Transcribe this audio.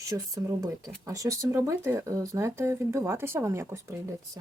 Що з цим робити? А що з цим робити? Знаєте, відбиватися вам якось прийдеться.